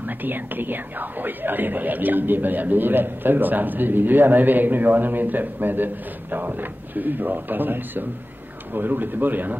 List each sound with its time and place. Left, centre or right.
0.2 s a man's voice: right